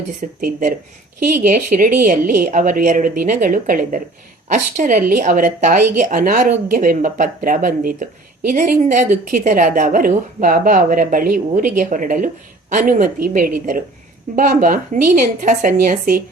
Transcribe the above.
ಪೂಜಿಸುತ್ತಿದ್ದರು. ಹೀಗೆ ಶಿರಡಿಯಲ್ಲಿ ಅವರು 2 ದಿನಗಳು ಕಳೆದರು. ಅಷ್ಟರಲ್ಲಿ ಅವರ ತಾಯಿಗೆ ಅನಾರೋಗ್ಯವೆಂಬ ಪತ್ರ ಬಂದಿತು. ಇದರಿಂದ ದುಃಖಿತರಾದ ಅವರು ಬಾಬಾ ಅವರ ಬಳಿ ಊರಿಗೆ ಹೊರಡಲು ಅನುಮತಿ ಬೇಡಿದರು. ಬಾಬಾ, ನೀನೆಂಥ ಸನ್ಯಾಸಿ?